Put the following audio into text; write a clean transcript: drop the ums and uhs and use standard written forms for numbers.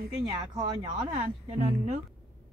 Cái nhà kho nhỏ đó anh, cho nên nước.